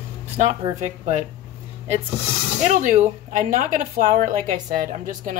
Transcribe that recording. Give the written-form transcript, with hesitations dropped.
It's not perfect, but it'll do. I'm not going to flour it like I said. I'm just going